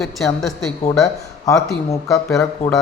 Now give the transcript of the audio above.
கட்சி அந்தஸ்தை கூட அதிமுக பெறக்கூடாது.